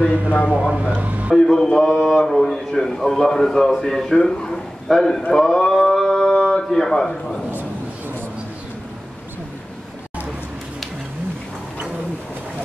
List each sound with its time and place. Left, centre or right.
0.5 s speech: right
1.3 s a man's voice: centre
5.3 s a sound: centre